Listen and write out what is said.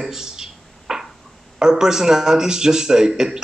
our personalities just like, it.